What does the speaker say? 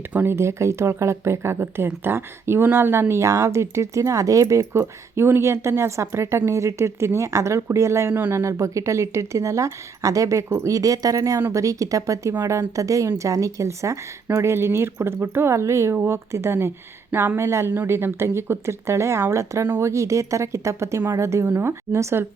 ಇಟ್ಕೊಂಡಿದ್ದೆ, ಕೈ ತೊಳ್ಕೊಳಕ್ಕೆ ಬೇಕಾಗುತ್ತೆ ಅಂತ. ಇವನು ಅಲ್ಲಿ ನಾನು ಯಾವ್ದು ಇಟ್ಟಿರ್ತೀನೋ ಅದೇ ಬೇಕು ಇವನಿಗೆ ಅಂತಲೇ. ಅಲ್ಲಿ ಸಪ್ರೇಟಾಗಿ ನೀರು ಇಟ್ಟಿರ್ತೀನಿ, ಅದ್ರಲ್ಲಿ ಕುಡಿಯಲ್ಲ ಇವನು. ನಾನು ಅಲ್ಲಿ ಬಕೆಟಲ್ಲಿ ಇಟ್ಟಿರ್ತೀನಲ್ಲ, ಅದೇ ಬೇಕು. ಇದೇ ಥರನೇ ಅವನು ಬರೀ ಕಿತಾಪತಿ ಮಾಡೋ ಅಂಥದ್ದೇ ಇವನು ಜಾನಿ ಕೆಲಸ. ನೋಡಿ, ಅಲ್ಲಿ ನೀರು ಕುಡಿದ್ಬಿಟ್ಟು ಅಲ್ಲಿ ಹೋಗ್ತಿದ್ದಾನೆ. ಆಮೇಲೆ ಅಲ್ಲಿ ನೋಡಿ, ನಮ್ಮ ತಂಗಿ ಕೂತಿರ್ತಾಳೆ, ಅವಳ ಹತ್ರನೂ ಹೋಗಿ ಇದೇ ಥರ ಕಿತಾಪತಿ ಮಾಡೋದು ಇವನು. ಇನ್ನೂ ಸ್ವಲ್ಪ.